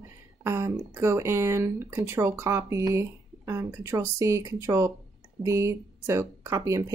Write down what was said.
Go in, control copy, control C, control V, so copy and paste.